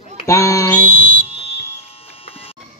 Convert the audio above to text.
Time.